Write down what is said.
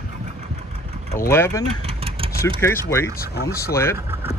11 suitcase weights on the sled.